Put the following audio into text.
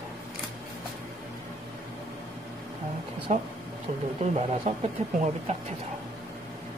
이렇게 해서 돌돌돌 말아서 끝에 봉합이 딱 되도록.